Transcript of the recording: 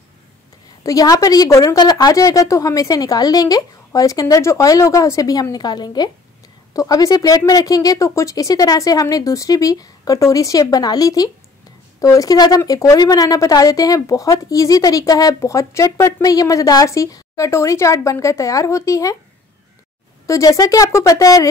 तो यहाँ पर ये गोल्डन कलर आ जाएगा तो हम इसे निकाल लेंगे और इसके अंदर जो ऑयल होगा उसे भी हम निकालेंगे। तो अब इसे प्लेट में रखेंगे। तो कुछ इसी तरह से हमने दूसरी भी कटोरी शेप बना ली थी। तो इसके साथ हम एक और भी बनाना बता देते हैं। बहुत इजी तरीका है, बहुत चटपट में ये मज़ेदार सी कटोरी चाट बनकर तैयार होती है। तो जैसा कि आपको पता है,